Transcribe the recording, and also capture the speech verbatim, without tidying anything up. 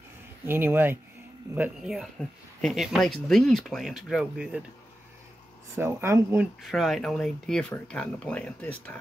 Anyway, but yeah, it, it makes these plants grow good. So I'm going to try it on a different kind of plant this time.